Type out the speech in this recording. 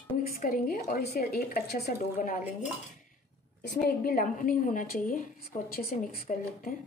Mix करेंगे और इसे एक अच्छा सा डो बना लेंगे। इसमें एक भी लंप नहीं होना चाहिए। इसको अच्छे से मिक्स कर लेते हैं।